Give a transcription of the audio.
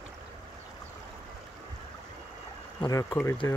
Adder kawīdai.